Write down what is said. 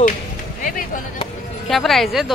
क्या प्राइस है?